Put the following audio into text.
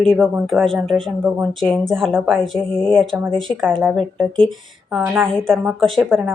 पिढी बघून किंवा जनरेशन बघून चेंज झालं पाहिजे, हे याच्यामध्ये शिकायला भेटतं की नाही तर मग कसे परिणाम.